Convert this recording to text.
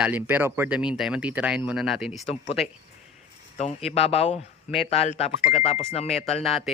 Pero for the meantime, ang titirahin muna natin is itong puti. Itong ibabaw, metal, tapos pagkatapos ng metal natin,